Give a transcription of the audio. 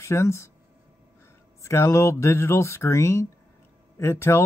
It's got a little digital screen. It tells